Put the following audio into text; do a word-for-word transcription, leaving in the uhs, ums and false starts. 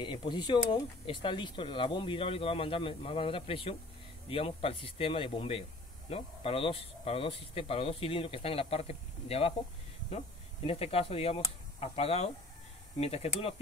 En posición on está listo, la bomba hidráulica va a mandar, va a mandar presión, digamos, para el sistema de bombeo, ¿no? Para los dos, para los dos sistemas, para los dos cilindros que están en la parte de abajo, ¿no? En este caso, digamos, apagado, mientras que tú no activas.